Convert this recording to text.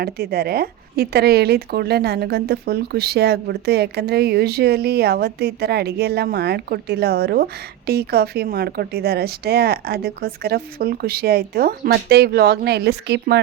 ಮಾಡ್ತಿದ್ದಾರೆ. ಈ ಥರ ಹೇಳಿದ ಕೂಡಲೇ ನನಗಂತೂ ಫುಲ್ ಖುಷಿ ಆಗ್ಬಿಡ್ತು. ಯಾಕಂದರೆ ಯೂಶ್ವಲಿ ಯಾವತ್ತೂ ಈ ಥರ ಅಡುಗೆ ಎಲ್ಲ ಮಾಡಿಕೊಟ್ಟಿಲ್ಲ ಅವರು, ಟೀ ಕಾಫಿ ಮಾಡಿಕೊಟ್ಟಿದ್ದಾರೆ ಅಷ್ಟೇ. ಅದಕ್ಕೋಸ್ಕರ ಫುಲ್ ಖುಷಿ ಆಯಿತು. ಮತ್ತು ಈ ವ್ಲಾಗ್ನ ಎಲ್ಲೂ ಸ್ಕಿಪ್.